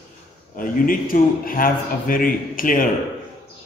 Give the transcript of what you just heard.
You need to have a very clear